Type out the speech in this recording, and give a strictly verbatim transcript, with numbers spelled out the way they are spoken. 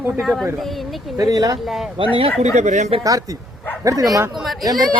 கூட்டிட்டே போயிடுவேன். சரிங்களா? வந்தீங்கன்னா கூட்டிட்டே போயிடுவேன். என் பேர் கார்த்தி. எடுத்துக்கம்மா. என் பேர்.